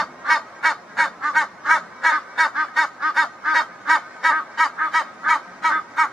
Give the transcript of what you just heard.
(no speech)